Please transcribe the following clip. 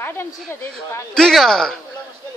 Padam sudah dia dipakai. Tiga.